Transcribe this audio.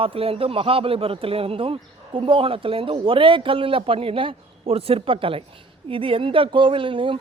மகாபலிபுரத்திலிருந்தும் கும்பகோணத்துலேருந்தும் ஒரே கல்லில் பண்ணின ஒரு சிற்பக்கலை. இது எந்த கோவிலையும்.